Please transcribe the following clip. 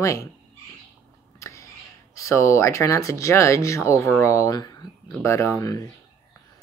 Way. So I try not to judge overall, but.